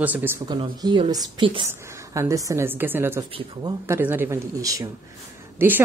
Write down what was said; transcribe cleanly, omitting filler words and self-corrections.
Supposed to be spoken on. He always speaks, and this thing is getting a lot of people. Well, that is not even the issue. The issue.